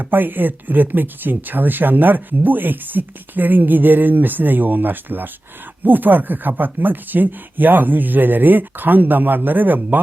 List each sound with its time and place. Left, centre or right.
0.0 s speech: right